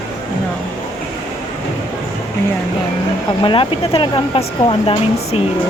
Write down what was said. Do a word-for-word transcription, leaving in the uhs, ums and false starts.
Ano? Ayan, ayan. Pag malapit na talaga ang Pasko, ang daming sale.